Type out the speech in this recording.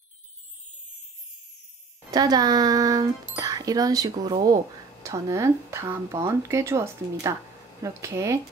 짜잔! 자, 이런 식으로 저는 다 한번 꿰주었습니다. 이렇게.